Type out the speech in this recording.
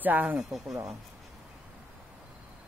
Chahang tuklo.